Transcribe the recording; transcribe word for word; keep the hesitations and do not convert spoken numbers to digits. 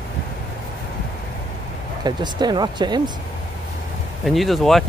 Okay, just stand right here, Ems. And you just watch.